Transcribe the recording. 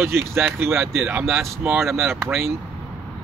You exactly what I did. I'm not smart. I'm not a brain.